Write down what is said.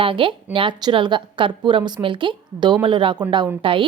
అలాగే న్యాచురల్గా కర్పూరం స్మెల్కి దోమలు రాకుండా ఉంటాయి.